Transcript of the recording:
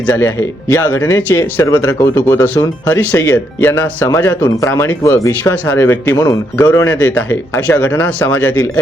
झाले आहे. या घटनेचे सर्वत्र कौतुक होत असून हरीश सय्यद यांना समाजातून प्रामाणिक व विश्वासार्ह व्यक्ती म्हणून गौरवण्यात येत आहे. अशा घटना समाजातील